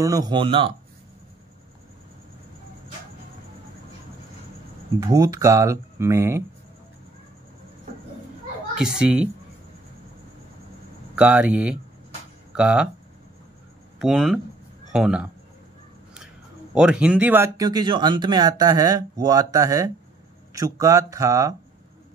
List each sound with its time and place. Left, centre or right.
0.0 s speech: centre
5.0 s speech: centre
8.7 s speech: centre
11.1 s speech: centre
13.9 s speech: centre
16.7 s speech: centre